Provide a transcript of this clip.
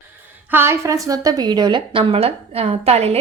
hi friends, ഇന്നത്തെ വീഡിയോയിൽ നമ്മൾ തലയിൽ